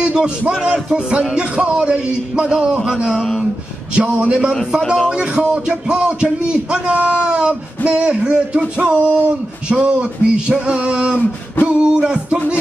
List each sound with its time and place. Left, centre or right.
0.0 s a man's voice: centre
3.2 s speech: centre
3.9 s a man's voice: right